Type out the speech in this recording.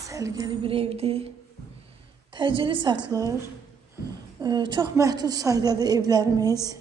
Səliqəli bir evdir. Təcili satılır. Çox məhdud saydadır evlərimiz.